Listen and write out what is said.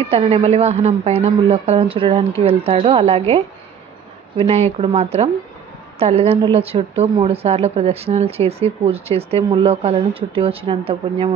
తన నెమలి వాహనం పైన ముల్లోకాలను చూడడానికి వెళ్తాడు. అలాగే వినాయకుడు మాత్రం తల్లిదండ్రుల చుట్టూ 3 సార్లు ప్రదక్షిణలు చేసి పూజ చేస్తే ముల్లోకాలను చుట్టి వచ్చినంత పుణ్యం.